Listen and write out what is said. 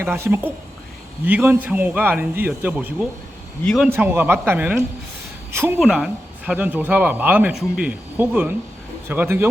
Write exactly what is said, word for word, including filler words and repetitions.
하시면 꼭 이건창호가 아닌지 여쭤보시고, 이건창호가 맞다면은 충분한 사전조사와 마음의 준비, 혹은 저 같은 경우.